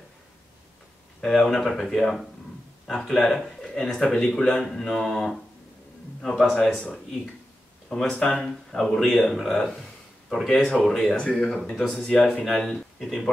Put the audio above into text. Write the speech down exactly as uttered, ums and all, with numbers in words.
Te da una perspectiva más clara. En esta película no, no pasa eso. Y como es tan aburrida, en verdad, ¿por qué es aburrida? Sí, es verdad. Entonces ya al final, y te importa.